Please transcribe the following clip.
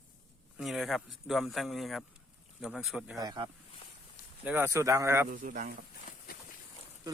นี่เลยครับรวมทั้งนี้ครับรวมทั้งชุดนะครับ ใช่ครับ แล้วก็สูตรดังเลยครับ ดูสูตรดังครับ